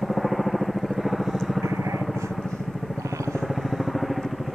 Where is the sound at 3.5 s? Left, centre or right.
Centre.